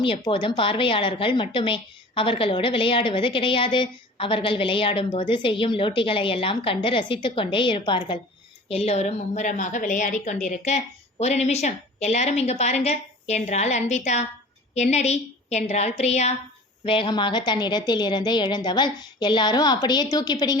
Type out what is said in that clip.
எப்போதும் பார்வையாளர்கள் மட்டுமே. அவர்களோடு விளையாடுவது கிடையாது. அவர்கள் விளையாடும் போது செய்யும் லூட்டிகளை எல்லாம் கண்டு ரசித்து கொண்டே இருப்பார்கள். எல்லோரும் மும்முரமாக விளையாடி கொண்டிருக்க, ஒரு நிமிஷம் எல்லாரும் இங்க பாருங்க என்றாள் அன்விதா. என்னடி என்றாள் பிரியா. வேகமாக தன்னிடத்தில் இருந்து எழுந்தவள், எல்லாரும் அப்படியே தூக்கி பிடிங்க.